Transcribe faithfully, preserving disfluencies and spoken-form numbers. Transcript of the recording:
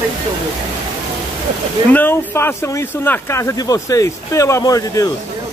Não façam isso na casa de vocês, pelo amor de Deus.